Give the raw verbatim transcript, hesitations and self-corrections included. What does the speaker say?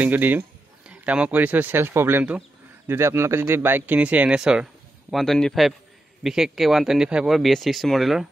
লিংকটো দি দিম। এতিয়া মই কৈ দিছোঁ চেল্ফ প্ৰব্লেমটো। যদি আপোনালোকে যদি বাইক কিনিছে এন এছৰ one twenty five, বিশেষকৈ ওৱান টুৱেণ্টি ফাইভৰ B S six মডেলৰ।